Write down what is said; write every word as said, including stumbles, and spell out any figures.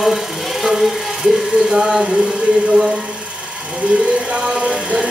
সুস্থং দিব্যতা।